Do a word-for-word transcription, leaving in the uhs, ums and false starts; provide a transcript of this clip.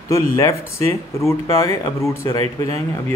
तो लेफ्ट से रूट पे आ गए, अब रूट से राइट पे जाएंगे। अब ये।